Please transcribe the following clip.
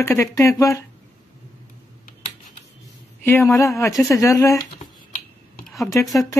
करके देखते हैं एक बार, ये हमारा अच्छे से जल रहा है, आप देख सकते हैं।